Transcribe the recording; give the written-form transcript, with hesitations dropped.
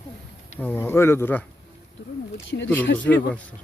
Tamam öyle dur ha. Durur mu bu içine Dur dur dur. Ben tutarım.